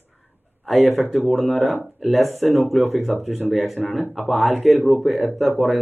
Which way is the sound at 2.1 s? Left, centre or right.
Centre.